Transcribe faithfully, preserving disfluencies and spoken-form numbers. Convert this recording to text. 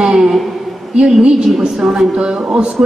Io e Luigi in questo momento oscurare.